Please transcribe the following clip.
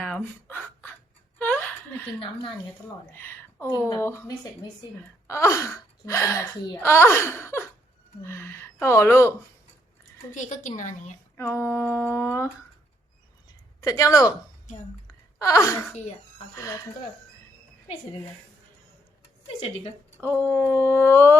ำ มันกินน้ำนานอย่างเงี้ยตลอดอะ โอ้ กินแบบไม่เสร็จไม่สิ้นอะ อ้อ กินเป็นนาทีอะ อ้อ อืม โถลูก ทุกทีก็กินนานอย่างเงี้ย อ๋อเสร็จยังลูก ยัง อ้อ เป็นนาทีอะคราวที่แล้วฉันก็แบบไม่เสร็จเลยไม่เสร็จอีกแล้ว โอ้